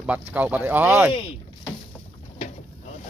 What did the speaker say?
បាត់ឆ្កៅបាត់អីអស់ហើយ។